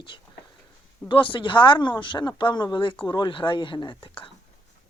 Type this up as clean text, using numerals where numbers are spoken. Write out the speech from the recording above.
Досить гарно, ще, напевно, велику роль грає генетика.